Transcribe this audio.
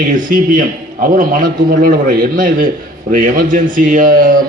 CPM அவரும் மனக்குமுறலோடு வர என்ன இது ஒரு எமர்ஜென்சி.